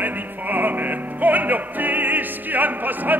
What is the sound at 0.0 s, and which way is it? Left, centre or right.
Music, right.